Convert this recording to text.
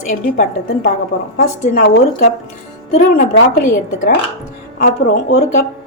எப்படி பண்ணுறதுன்னு பார்க்க போகிறோம். ஃபஸ்ட்டு நான் 1 கப் திருவண்ண ப்ராக்கோலி எடுத்துக்கிறேன். அப்புறம் 1 கப்